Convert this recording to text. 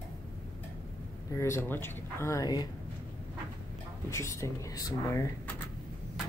There is an electric eye. Interesting somewhere.